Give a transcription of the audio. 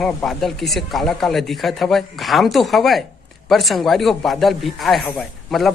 बादल कइसे काला काला दिखत हवय। घाम तो हवय, पर संगवारी हो बादल भी आए हवय, मतलब।